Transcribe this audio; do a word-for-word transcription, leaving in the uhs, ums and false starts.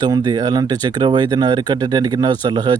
ఉంది. అలాంటి చక్రవ్యాధిని అరికట్టడానికి నా సలహా.